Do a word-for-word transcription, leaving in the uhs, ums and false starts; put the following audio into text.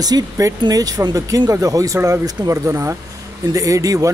Received patronage from the king of the Hoysala, Vishnuvardhana, in the A D one.